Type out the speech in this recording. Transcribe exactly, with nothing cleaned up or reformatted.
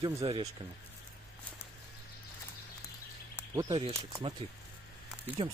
Идем за орешками. Вот орешек, смотри. Идем.